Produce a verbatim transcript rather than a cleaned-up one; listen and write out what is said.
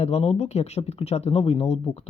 Два ноутбуки, якщо підключати новий ноутбук,